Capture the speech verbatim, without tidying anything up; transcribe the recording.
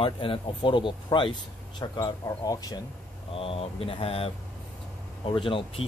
Art at an affordable price, check out our auction. Uh, we're gonna have original pieces.